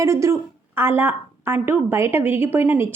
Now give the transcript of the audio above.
ఏడుద్రు అలా అంటూ బయట విరిగిపోయిన.